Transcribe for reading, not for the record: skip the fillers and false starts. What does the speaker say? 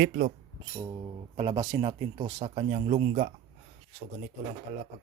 Flip-flop. So palabasin natin to sa kanyang lungga. So ganito lang pala pag